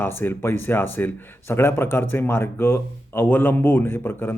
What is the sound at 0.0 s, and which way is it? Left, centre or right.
A man's voice, left.